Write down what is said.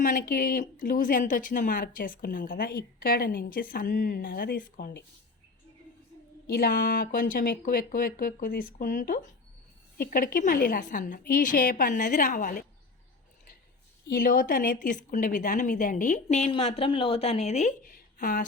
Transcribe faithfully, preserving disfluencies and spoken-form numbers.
మనకి లూజ్ ఎంత వచ్చిందో మార్క్ చేసుకున్నాం కదా, ఇక్కడ నుంచి సన్నగా తీసుకోండి. ఇలా కొంచెం ఎక్కువ ఎక్కువ ఎక్కువ ఎక్కువ తీసుకుంటూ ఇక్కడికి మళ్ళీ ఇలా సన్నం ఈ షేప్ అన్నది రావాలి. ఈ లోత్ అనేది తీసుకునే విధానం ఇదండి. నేను మాత్రం లోత్ అనేది.